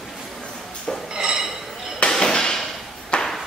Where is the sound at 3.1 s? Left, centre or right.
Left.